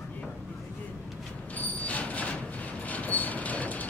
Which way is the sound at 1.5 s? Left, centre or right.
Left.